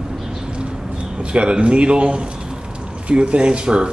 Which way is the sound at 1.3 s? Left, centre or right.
Right.